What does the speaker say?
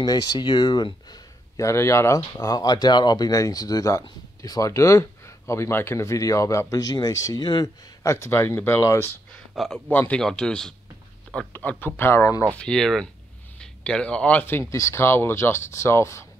The ECU and yada yada. I doubt I'll be needing to do that. If I do, I'll be making a video about bridging the ECU, activating the bellows. One thing I'd do is I'd put power on and off here and get it. I think this car will adjust itself.